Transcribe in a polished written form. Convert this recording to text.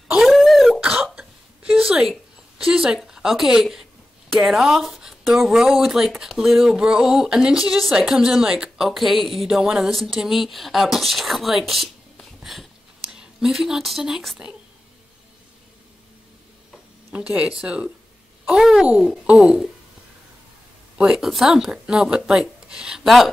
Oh, God. She's like, okay, get off the road, like, little bro. And then she just like comes in like, okay, you don't want to listen to me. Like, moving on to the next thing. Okay, so, oh, wait, it's not no, but like, that.